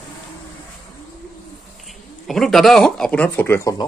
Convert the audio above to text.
আপোনালোক দাদা আহক, আপোনাৰ ফটো এখন লওঁ।